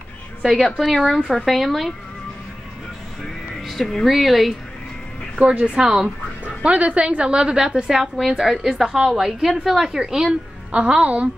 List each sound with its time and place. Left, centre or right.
0.4 s a woman's voice: centre
3.2 s music: centre
5.4 s a woman's voice: right
5.8 s a woman's voice: centre
6.4 s a woman's voice: right; by 10.3 s centre
10.7 s a woman's voice: right